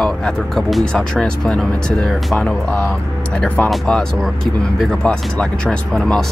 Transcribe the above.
After a couple weeks, I'll transplant them into their final, like their final pots, or keep them in bigger pots until I can transplant them out.